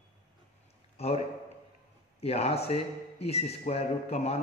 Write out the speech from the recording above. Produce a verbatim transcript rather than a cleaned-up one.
और यहाँ से इस स्क्वायर रूट का मान।